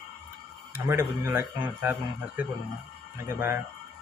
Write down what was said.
நம்ம வீடியோ பிடிச்சிருந்தா லைக் பண்ணுங்கள், ஷேர் பண்ணுங்கள், சப்ஸ்கிரைப் பண்ணுங்கள். ஓகே, பாய்.